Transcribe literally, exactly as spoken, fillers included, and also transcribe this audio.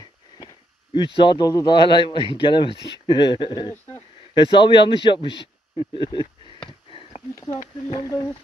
üç saat oldu daha hala gelemedik. Hesabı yanlış yapmış. üç saattir yoldayız.